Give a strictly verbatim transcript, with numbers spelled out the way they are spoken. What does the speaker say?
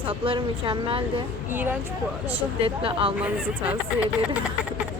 Tatları mükemmeldi. İğrenç bu arada. Şiddetle almanızı tavsiye ederim.